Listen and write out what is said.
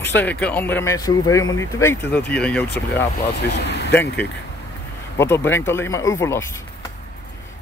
Sterker, andere mensen hoeven helemaal niet te weten dat hier een Joodse begraafplaats is, denk ik. Want dat brengt alleen maar overlast.